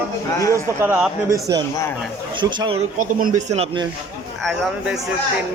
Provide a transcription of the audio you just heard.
গৃহস্থ কারা? আপনি বেচছেন? হ্যাঁ। সুখসাগর কত মন বেচছেন আপনি? আজ আমি বেশি 3।